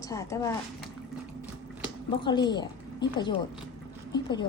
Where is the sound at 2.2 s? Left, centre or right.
Centre.